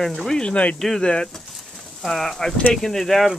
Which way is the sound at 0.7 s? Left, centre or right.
Centre.